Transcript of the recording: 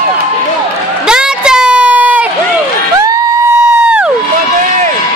Dante! Woo!